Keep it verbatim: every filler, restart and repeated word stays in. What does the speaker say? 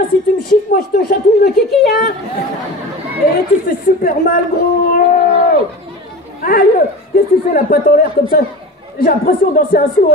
Si tu me chiques, moi je te chatouille le kiki, hein. Et tu fais super mal, gros. Aïe! Qu'est-ce que tu fais la patte en l'air comme ça? J'ai l'impression de danser un slow.